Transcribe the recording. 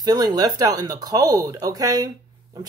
Feeling left out in the cold, okay? I'm